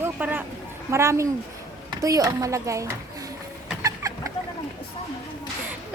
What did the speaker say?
Para maraming tuyo ang malagay. Ato na lang usa.